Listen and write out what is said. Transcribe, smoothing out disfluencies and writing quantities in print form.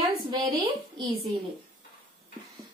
Very easily.